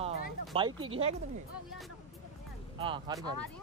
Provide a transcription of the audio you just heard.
Bike එක ගිය හැකිද මෙහෙ? ඔව් යන්න ඔහොම දිගටම යන්න. ආ හරි හරි.